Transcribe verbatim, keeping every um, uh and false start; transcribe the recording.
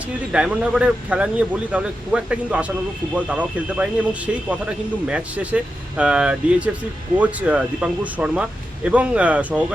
যদি ডায়মন্ড হারবারের খেলা নিয়ে বলি, তাহলে খুব একটা কিন্তু আশানুরূপ ফুটবল তারাও খেলতে পারেনি এবং সেই কথাটা কিন্তু ম্যাচ শেষে ডিএইচএফসির কোচ দীপাঙ্কুর শর্মা এবং সহকারী।